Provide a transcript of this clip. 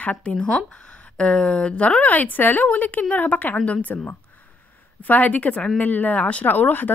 حاطينهم. ضروري غيتسالاو، ولكن راه باقي عندهم تما. فهذه كتعمل 10 اورو.